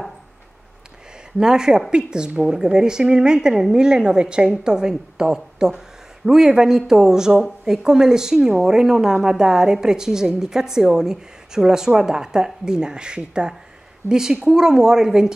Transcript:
Nasce a Pittsburgh, verosimilmente nel 1928. Lui è vanitoso e, come le signore, non ama dare precise indicazioni sulla sua data di nascita. Di sicuro muore il 20.